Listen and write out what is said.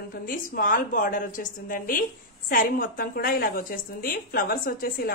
ఉంటుంది. Small border వచ్చేస్తుందండి. శారీ మొత్తం కూడా ఇలాగ వచ్చేస్తుంది. ఫ్లవర్స్ వచ్చేసి ఇలా.